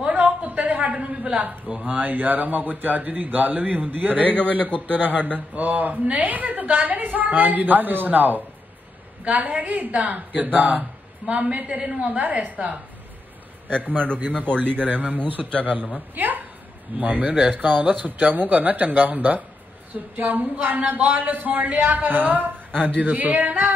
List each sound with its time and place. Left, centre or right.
0.1 s a sound: right
1.9 s a man's voice: right
14.9 s a man's voice: right
17.3 s a woman's voice: right
17.6 s a man's voice: right
22.8 s a man's voice: right